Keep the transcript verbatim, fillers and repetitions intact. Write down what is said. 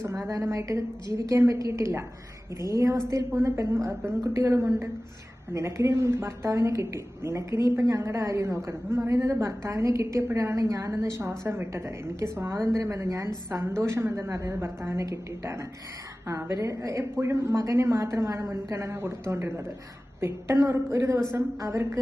സമാധാനമായിട്ട് ജീവിക്കാൻ പറ്റിയിട്ടില്ല. ഇതേ അവസ്ഥയിൽ പോകുന്ന പെൺ പെൺകുട്ടികളുമുണ്ട്. നിനക്കിനി ഭർത്താവിനെ കിട്ടി, നിനക്കിനി ഇപ്പം ഞങ്ങളുടെ കാര്യം നോക്കണം. അപ്പം പറയുന്നത് ഭർത്താവിനെ കിട്ടിയപ്പോഴാണ് ഞാനൊന്ന് ശ്വാസം വിട്ടത്. എനിക്ക് സ്വാതന്ത്ര്യമെന്ന്, ഞാൻ സന്തോഷം എന്തെന്ന് അറിഞ്ഞത് ഭർത്താവിനെ കിട്ടിയിട്ടാണ്. അവർ എപ്പോഴും മകനെ മാത്രമാണ് മുൻഗണന കൊടുത്തുകൊണ്ടിരുന്നത്. പെട്ടെന്ന് ഒരു ദിവസം അവർക്ക്.